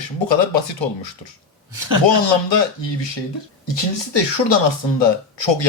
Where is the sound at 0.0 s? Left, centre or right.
Left.